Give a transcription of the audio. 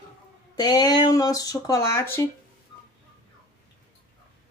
Até o nosso chocolate.